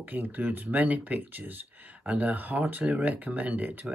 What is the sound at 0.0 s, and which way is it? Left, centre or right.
Speech, right.